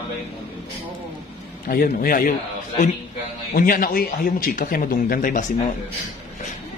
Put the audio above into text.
Ayun, uy, ayaw. Unya na, uy, ayaw mo chika kay madunggan tay basi mo.